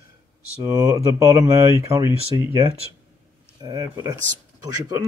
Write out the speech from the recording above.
So at the bottom there, you can't really see it yet, but let's push a button.